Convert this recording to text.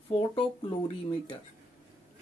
Photocalorimeter.